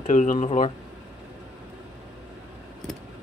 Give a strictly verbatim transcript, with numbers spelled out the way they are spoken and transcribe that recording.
Two's on the floor.